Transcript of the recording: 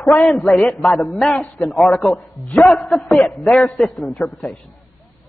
Translate it by the masculine article just to fit their system of interpretation.